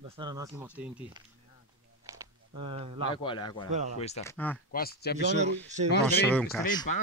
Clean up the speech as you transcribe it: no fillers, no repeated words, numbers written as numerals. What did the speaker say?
Da stare un attimo attenti. Là. Eccola, eccola. Quella là. Questa. Ah. Qua c'è bisogno, no, se vede un cazzo.